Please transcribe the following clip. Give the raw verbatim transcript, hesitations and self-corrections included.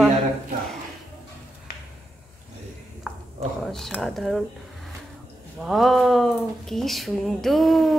অসাধারণ, ওয়াও কি সুন্দর।